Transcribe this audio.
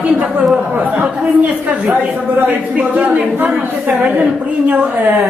Один такой вопрос. Вот вы мне скажите, перспективный план вот это район принял.